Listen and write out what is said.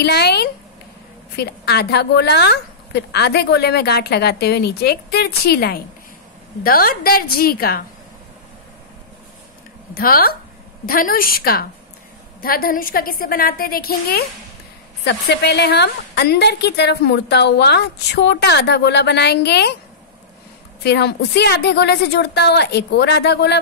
Line, फिर आधा गोला, फिर आधे गोले में गांठ लगाते हुए नीचे एक तिरछी लाइन। The दर्जी का। ध धनुष का। ध धनुष का किससे बनाते देखेंगे। सबसे पहले हम अंदर की तरफ मुड़ता हुआ छोटा आधा गोला बनाएंगे, फिर हम उसी आधे गोले से जुड़ता हुआ एक और आधा गोला।